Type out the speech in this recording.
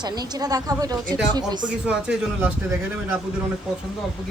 Next যেটা দেখাবো এটা হচ্ছে থ্রি এটা অল্প পিস। কিছু আছে, এই জন্য লাস্টে দেখাইলাম। এটা আপুদের অনেক পছন্দ, অল্প।